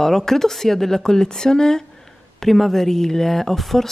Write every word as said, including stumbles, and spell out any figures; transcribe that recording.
Credo sia della collezione primaverile o forse.